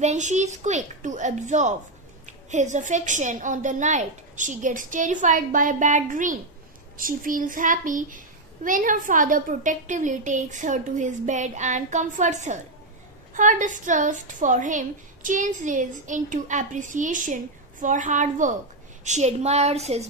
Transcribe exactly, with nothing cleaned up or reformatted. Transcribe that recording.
When she is quick to absorb his affection on the night she gets terrified by a bad dream. She feels happy when her father protectively takes her to his bed and comforts her. Her distrust for him changes into appreciation for hard work. She admires his